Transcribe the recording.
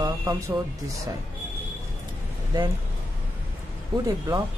Comes over this side. Then put a block.